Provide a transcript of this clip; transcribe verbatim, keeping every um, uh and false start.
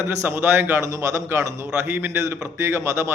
അതിൽ സമുദായം കാണുന്നു, മതം കാണുന്നു. റഹീമിന്റെ ഒരു പ്രത്യേക മതമായി.